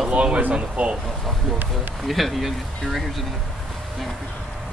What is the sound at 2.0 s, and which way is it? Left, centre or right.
Speech, centre.